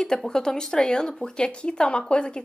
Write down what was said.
Porque eu tô me estranhando, porque aqui tá uma coisa, aqui.